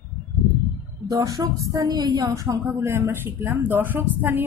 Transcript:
দশক স্থানীয় এই সংখ্যাগুলো আমরা শিখলাম। দশক স্থানীয়।